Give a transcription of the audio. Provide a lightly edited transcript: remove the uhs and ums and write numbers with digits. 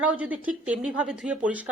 যদি ঠিক তেমনিভাবে ধুয়ে পরিষ্কার।